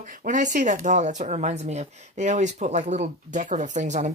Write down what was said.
When I see that dog, that's what it reminds me of. They always put like little decorative things on him.